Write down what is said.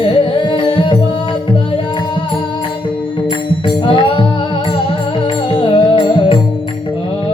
देवा.